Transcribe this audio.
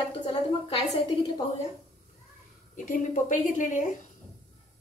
लागतो. चला तर मग काय साहित्य घेतलं पाहूया. इथे मी पपई घेतलेली आहे.